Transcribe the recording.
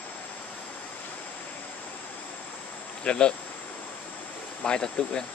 Lợ bài ta tự.